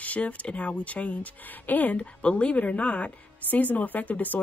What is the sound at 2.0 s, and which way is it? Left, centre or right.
Speech, left.